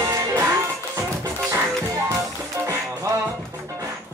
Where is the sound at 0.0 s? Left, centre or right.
Right.